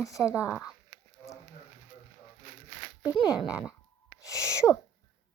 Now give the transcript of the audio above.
Mesela. Bilmiyorum yani. Şu.